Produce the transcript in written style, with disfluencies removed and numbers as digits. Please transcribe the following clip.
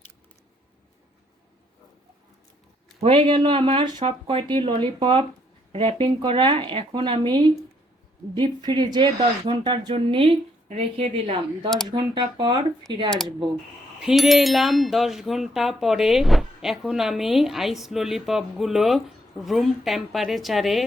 হয়ে গেল আমার সব কয়টি ললিপপ র্যাপিং করা। এখন আমি ডিপ ফ্রিজে 10 ঘন্টার জন্য রেখে দিলাম। 10 ঘন্টা পর ফিরে আসব। ফিরে এলাম 10 ঘন্টা পরে। এখন আমি আইস ললিপপগুলো রুম টেম্পারেচারে।